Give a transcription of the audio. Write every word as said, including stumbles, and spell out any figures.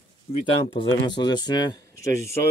Witam, pozdrawiam serdecznie. Cześć i czołem.